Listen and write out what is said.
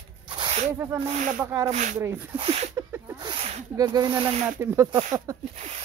Grace, saan na yung labakara mo, Grace? Gagawin na lang natin ba?